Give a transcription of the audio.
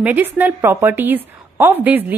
Medicinal properties of these.